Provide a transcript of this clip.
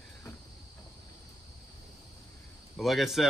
But like I said,